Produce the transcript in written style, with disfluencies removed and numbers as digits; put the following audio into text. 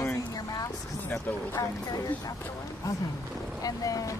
Your masks, Have to open carriers afterwards. Okay. And then.